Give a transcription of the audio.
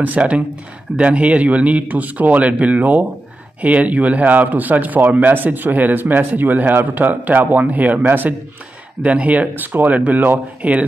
Setting. Then here you will need to scroll it below. Here you will have to search for message. So here is message. You will have to tap on here message. Then here scroll it below. Here is